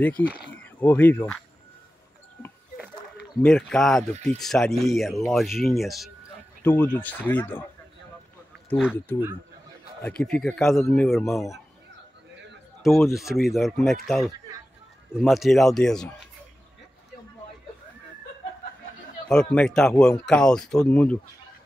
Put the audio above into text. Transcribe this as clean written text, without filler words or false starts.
Vê que horrível. Mercado, pizzaria, lojinhas, tudo destruído. Tudo, tudo. Aqui fica a casa do meu irmão. Tudo destruído. Olha como é que tá o material deles. Olha como é que tá a rua, é um caos, todo mundo.